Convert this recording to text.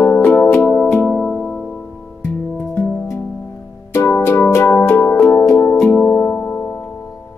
(no speech)